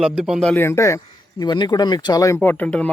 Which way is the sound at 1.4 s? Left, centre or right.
Left.